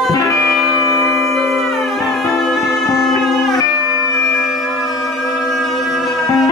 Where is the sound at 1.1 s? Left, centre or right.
Centre.